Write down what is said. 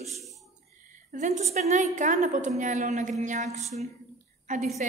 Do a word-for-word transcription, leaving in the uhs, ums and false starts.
Δεν τους περνάει καν από το μυαλό να γκρινιάξουν. Αντιθέτως,